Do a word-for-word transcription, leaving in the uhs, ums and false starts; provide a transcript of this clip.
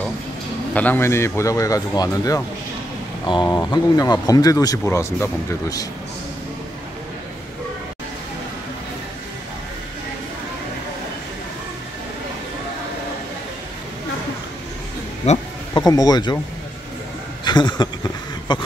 다낭맨이 보자고 해가지고 왔는데요. 어, 한국 영화 범죄도시 보러 왔습니다. 범죄도시. 어? 팝콘 먹어야죠. 팝콘.